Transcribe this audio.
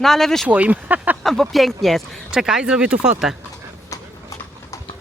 No ale wyszło im, bo pięknie jest. Czekaj, zrobię tu fotę.